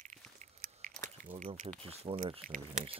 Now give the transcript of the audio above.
Czy mogą przeciwsłoneczne wziąć.